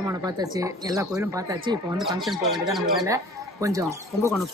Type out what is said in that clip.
பார்த்தாச்சு, எல்லா கோயிலும் பார்த்தாச்சு. இப்போ வந்து ஃபங்க்ஷன் போக வேண்டியதான் நம்ம வேலை. கொஞ்சம் கும்பகோணம்.